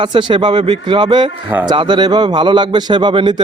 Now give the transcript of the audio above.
আছে সেভাবে বিক্রি হবে। হ্যাঁ। যাদের এভাবে ভালো লাগবে সেভাবে নিতে।